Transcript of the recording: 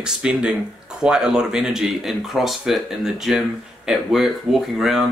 Expending quite a lot of energy in CrossFit, in the gym, at work, walking around.